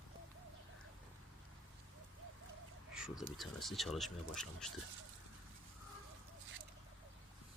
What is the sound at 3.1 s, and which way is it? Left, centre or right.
Speech, centre.